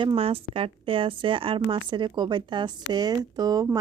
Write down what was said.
মাছ কাটতে আছে আর মাছের কোবাইতে আছে। তো।